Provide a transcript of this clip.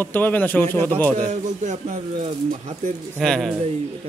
করতে পারবে না শুধুমাত্র বড়দের? বলতে আপনার হাতের হ্যাঁ। অনুযায়ী। এটা।